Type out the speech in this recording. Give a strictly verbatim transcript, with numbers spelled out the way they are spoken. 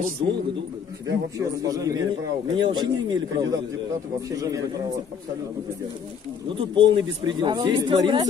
Долго, долго. Тебя вообще, Руслан, не имели права. Меня вообще не имели права. Кандидат в депутаты вообще не имели права абсолютно задерживать. Ну тут полный беспредел. Здесь творился.